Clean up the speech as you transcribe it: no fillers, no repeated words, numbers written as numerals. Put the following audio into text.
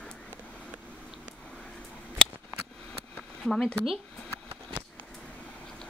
마음에 드니?